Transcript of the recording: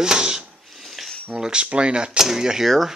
We'll explain that to you here.